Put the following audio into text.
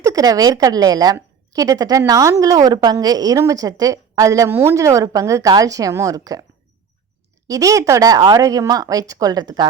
எடுத்துக்கிற வேர்க்கடலையில் கிட்டத்தட்ட 1/4 பங்கு இரும்பு சத்து, அதில் 1/3 பங்கு கால்சியமும் இருக்குது. இதயத்தோட ஆரோக்கியமாக வச்சுக்கொள்றதுக்காக.